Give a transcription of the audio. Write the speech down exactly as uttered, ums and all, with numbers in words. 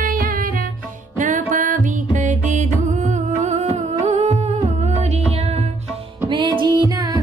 यारा ना पावी कदे दूरियां। मैं जीना।